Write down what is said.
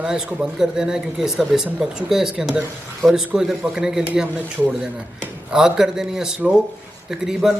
इसको बंद कर देना है क्योंकि इसका बेसन पक चुका है इसके अंदर, और इसको इधर पकने के लिए हमने छोड़ देना है। आग कर देनी है स्लो तकरीबन।